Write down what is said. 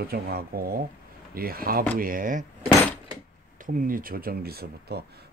조정하고 이 하부에 톱니 조정기서부터.